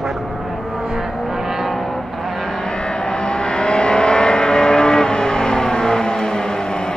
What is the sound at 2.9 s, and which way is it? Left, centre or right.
Vehicle, left.